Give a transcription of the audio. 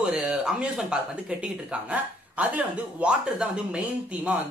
ஒரு amusement park வந்து கட்டிக்கிட்டு இருக்காங்க. அதுல வந்து வாட்டர் தான் வந்து மெயின் தீமா வந்து.